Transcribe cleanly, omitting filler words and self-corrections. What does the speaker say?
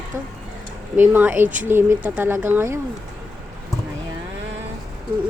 Ito. May mga age limit na talaga ngayon. Ayan.